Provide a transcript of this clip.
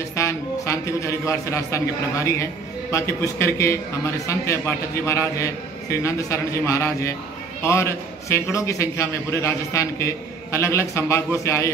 राजस्थान शांतिकुंज हरिद्वार से राजस्थान के प्रभारी हैं। बाकी पुष्कर के हमारे संत है, पाठक जी महाराज है, श्री नंद शरण जी महाराज है और सैकड़ों की संख्या में पूरे राजस्थान के अलग अलग संभागों से आए।